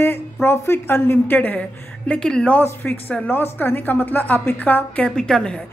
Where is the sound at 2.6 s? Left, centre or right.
Left.